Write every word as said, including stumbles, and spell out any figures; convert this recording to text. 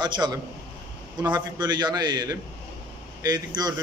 Açalım. Bunu hafif böyle yana eğelim. Eğdik, gördüğünüz.